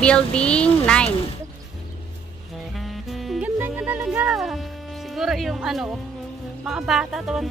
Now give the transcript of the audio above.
Building 9. Ang ganda niya talaga. Siguro yung ano, mga bata tuwan.